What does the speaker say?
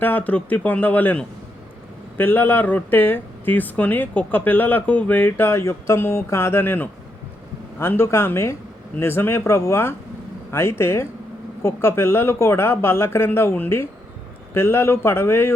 తృప్తి పొందవలెను. పిల్లల రొట్టె తీసుకొని కుక్క పిల్లలకు వేయుట యుక్తము కాదనెను. అందుకామె, నిజమే ప్రభువా, అయితే కుక్క పిల్లలు కూడా బల్ల క్రింద ఉండి పిల్లలు పడవేయు.